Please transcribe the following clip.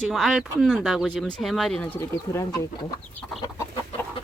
지금 알 품는다고 지금 세 마리는 저렇게 들어앉아 있고.